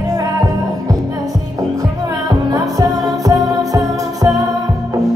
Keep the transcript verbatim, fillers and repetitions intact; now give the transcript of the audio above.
Around, I think you come around. I found, I found, I found, I found.